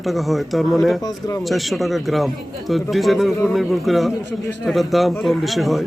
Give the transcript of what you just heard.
টাকা হয়, তার মানে 400 টাকা গ্রাম। তো ডিজাইনের উপর নির্ভর করে এটার দাম কম বেশি হয়।